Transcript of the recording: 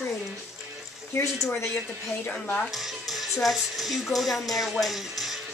Here's a door that you have to pay to unlock. So that's, you go down there when.